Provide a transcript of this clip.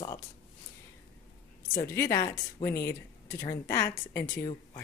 Salt. So to do that, we need to turn that into